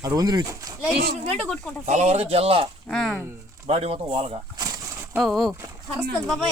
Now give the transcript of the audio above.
అటు ఉంది. రెండు కొట్టుకుంటా. తల వరకు జల్ల, బాడీ మొత్తం వాలగా. ఓ ఓ. కరుస్తుంది బాబాయ్.